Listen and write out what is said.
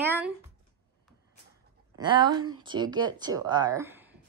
And now to get to our